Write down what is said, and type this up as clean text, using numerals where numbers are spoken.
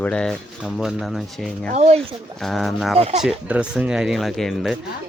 ഇവിടെ സംഭവം എന്താണെന്ന് വെച്ച് കഴിഞ്ഞാൽ നിറച്ച് ഡ്രസ്സും കാര്യങ്ങളൊക്കെ ഉണ്ട്.